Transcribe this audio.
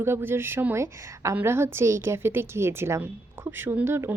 দুর্গাপুজোর সময় আমরা হচ্ছে এই ক্যাফেতে খেয়েছিলাম, খুব সুন্দর।